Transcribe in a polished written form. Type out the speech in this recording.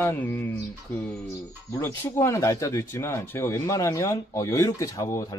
물론 출고하는 날짜도 있지만 저희가 웬만하면 여유롭게 잡아달라고.